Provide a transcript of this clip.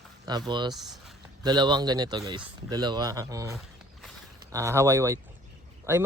Tapos, dalawang ganito guys. Dalawang Hawaii White. Ay,